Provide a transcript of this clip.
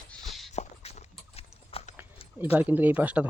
এবার কিন্তু এই পাশটা।